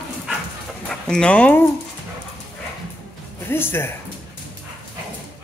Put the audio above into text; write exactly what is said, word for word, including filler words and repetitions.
No? What is that?